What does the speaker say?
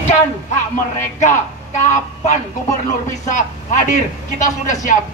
Kan hak mereka. Kapan gubernur bisa hadir? Kita sudah siap.